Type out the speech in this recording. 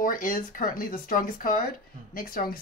Is currently the strongest card. Next strongest.